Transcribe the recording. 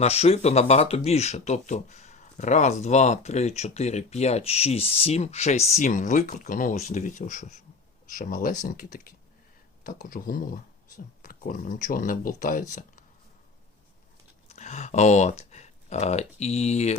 Нашито набагато більше. Тобто раз, два, три, чотири, п'ять, шість, сім, шесть, сім викрутка. Ну, ось дивіться, ось ще малесенькі такі. Також гумове. Все прикольно, нічого не болтається. От. І